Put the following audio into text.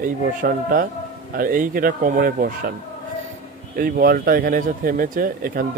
এই পোর্শনটা আর এই যেটা কোমরের পোর্শন, এই বলটা এখানে এসে থেমেছে, এখান।